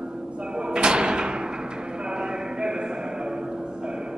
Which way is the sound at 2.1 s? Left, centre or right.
Centre.